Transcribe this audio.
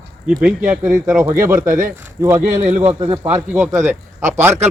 ಈ ಬೆಂಕಿ ಹಾಕಿದ್ರೆ ಈ ಥರ ಹೊಗೆ ಬರ್ತಾ ಇದೆ. ಈ ಹೊಗೆ ಎಲ್ಲ ಎಲ್ಲಿಗೆ ಹೋಗ್ತಾ ಇದೆ? ಪಾರ್ಕಿಗೆ ಹೋಗ್ತಾ ಇದೆ. ಆ ಪಾರ್ಕಲ್ಲಿ.